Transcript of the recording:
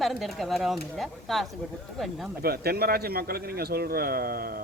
மருந்து எடுக்க வரவும் இல்லை, காசுக்கு கொடுத்து வேண்டாம். இப்போ தென்மராட்சி மக்களுக்கு நீங்கள் சொல்கிற